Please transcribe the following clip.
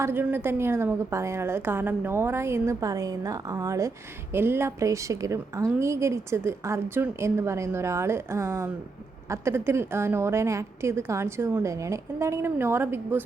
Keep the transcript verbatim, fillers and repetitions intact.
അർജുനെ തന്നെയാണ് നമുക്ക് പറയാനുള്ളത്. കാരണം നോറ എന്ന് പറയുന്ന ആൾ എല്ലാ പ്രേക്ഷകരും അംഗീകരിച്ചത് അർജുൻ എന്ന് പറയുന്ന ഒരാൾ അത്തരത്തിൽ നോറേനെ ആക്ട് ചെയ്ത് കാണിച്ചത് കൊണ്ട് തന്നെയാണ്. എന്താണെങ്കിലും നോറ ബിഗ് ബോസ്.